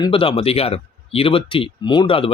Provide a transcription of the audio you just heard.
9ஆம் அதிகாரம் 23வது.